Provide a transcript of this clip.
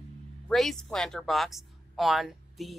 Raised planter box on the